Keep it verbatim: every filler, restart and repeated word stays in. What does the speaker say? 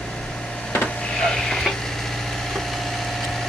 No.